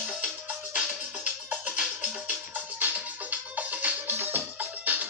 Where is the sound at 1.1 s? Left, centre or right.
Right.